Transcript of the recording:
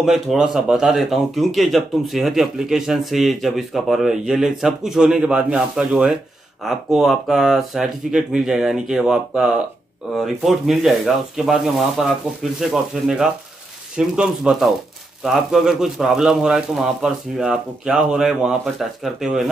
मैं थोड़ा सा बता देता हूँ, क्योंकि जब तुम सेहत एप्लीकेशन से जब इसका पर ये ले सब कुछ होने के बाद में आपका जो है आपको आपका सर्टिफिकेट मिल जाएगा, यानी कि वो आपका रिपोर्ट मिल जाएगा। उसके बाद में वहाँ पर आपको फिर से एक ऑप्शन देगा सिम्टम्स बताओ। तो आपको अगर कुछ प्रॉब्लम हो रहा है तो वहाँ पर आपको क्या हो रहा है वहाँ पर टच करते हुए ना।